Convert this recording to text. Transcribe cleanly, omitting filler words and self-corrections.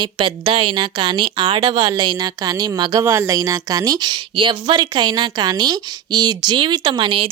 పెద్ద అయినా కానీ, ఆడవాళ్ళైనా కానీ, మగవాళ్ళైనా కానీ, ఎవరికైనా కానీ ఈ జీవితం అనేది.